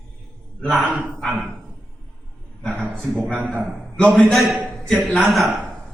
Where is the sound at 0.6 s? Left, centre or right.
Centre.